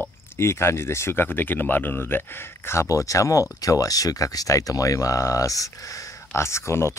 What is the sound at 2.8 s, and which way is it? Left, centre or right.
Speech, left.